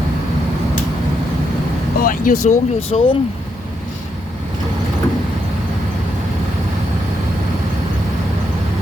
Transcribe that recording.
โอ้ย อยู่สูง อยู่สูง